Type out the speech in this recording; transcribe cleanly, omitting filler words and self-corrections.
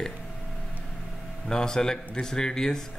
Now select this radius.